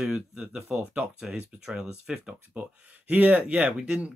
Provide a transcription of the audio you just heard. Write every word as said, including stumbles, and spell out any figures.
The, the Fourth Doctor, his portrayal as the Fifth Doctor. But here, yeah, we didn't.